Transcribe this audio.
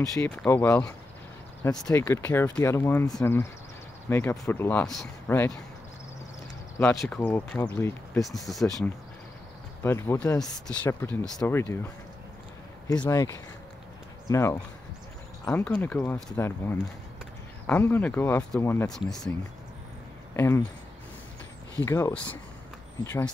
Sheep, oh well, let's take good care of the other ones and make up for the loss, right? Logical, probably business decision. But what does the shepherd in the story do? He's like, no, I'm gonna go after that one. I'm gonna go after the one that's missing. And he goes. He tries